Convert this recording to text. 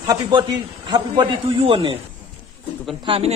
Happy birthday, happy birthday to you ne. Tu kan pha mine.